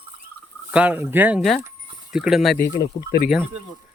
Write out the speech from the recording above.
काळ घ्या घ्या, तिकडे नाही तर इकडं कुठंतरी घ्या ना.